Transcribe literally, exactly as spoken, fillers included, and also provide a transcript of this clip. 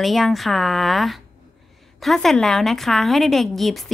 หรือยังคะ ถ้าเสร็จแล้วนะคะ ให้เด็กๆหยิบ